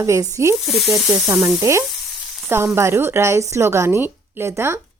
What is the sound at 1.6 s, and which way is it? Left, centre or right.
A woman's voice, right.